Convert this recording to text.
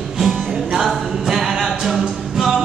And nothing that I don't.